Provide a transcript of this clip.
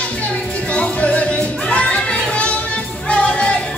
Keep on burning, rolling, rolling.